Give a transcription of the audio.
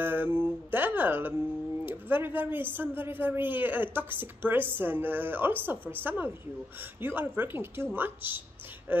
Devil, very, very, some very, very toxic person. Also for some of you, you are working too much.